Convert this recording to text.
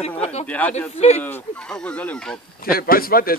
Der hat jetzt Karussell im Kopf. Der, weißt du was, der